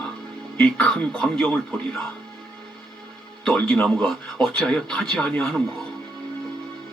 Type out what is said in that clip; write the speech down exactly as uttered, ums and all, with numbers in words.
이 큰 광경을 보리라. 떨기나무가 어찌하여 타지 아니하는고?